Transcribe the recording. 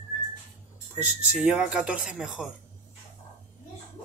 Pues si llega a 14 mejor.